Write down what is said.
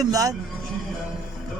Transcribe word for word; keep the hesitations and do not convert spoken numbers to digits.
Lan.